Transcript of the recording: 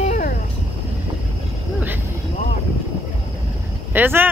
Is it?